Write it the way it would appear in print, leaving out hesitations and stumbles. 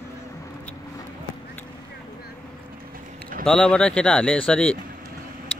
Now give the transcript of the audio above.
तलबाट केटाहरूले यसरी।